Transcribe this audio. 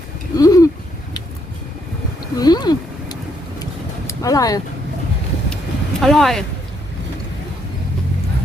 อืม อืม อร่อย อร่อย